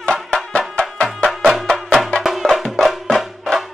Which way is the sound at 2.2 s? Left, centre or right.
Centre.